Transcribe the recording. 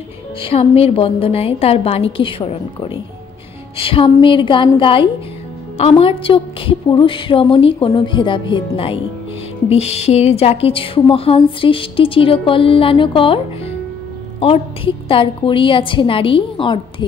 সাম্যের বন্দনায় তার বাণীকে স্মরণ করে। সাম্যের গান গাই, আমার চক্ষে পুরুষ রমণী কোনো ভেদাভেদ নাই। বিশ্বের যা কিছু মহান সৃষ্টি চিরকল্যাণকর, অর্ধেক তার করিয়াছে নারী, অর্ধেক।